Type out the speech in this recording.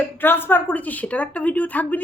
Transfer করেছি সেটার একটা ভিডিও থাকবে।